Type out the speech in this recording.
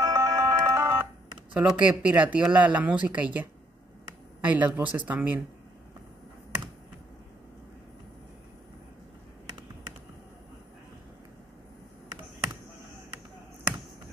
Solo que pirateó la música y ya. Ahí las voces también.